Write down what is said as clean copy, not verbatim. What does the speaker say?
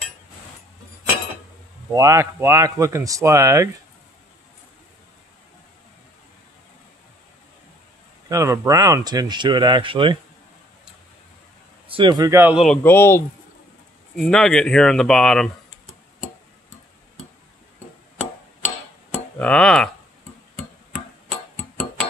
Black, black looking slag. Kind of a brown tinge to it, actually. Let's see if we've got a little gold nugget here in the bottom. Ah.